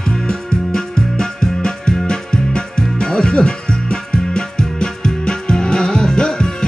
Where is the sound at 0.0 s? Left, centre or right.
Centre.